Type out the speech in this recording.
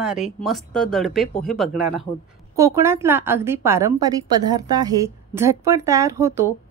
मस्त दडपे पोहे बघणार आहोत. कोकणातला अगदी पारंपरिक पदार्थ आहे, झटपट तयार होतो.